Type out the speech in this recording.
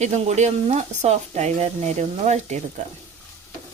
ഇതും കൂടി ഒന്ന് സോഫ്റ്റായി വരുന്നേരം ഒന്ന് വഴറ്റിയെടുക്കാം.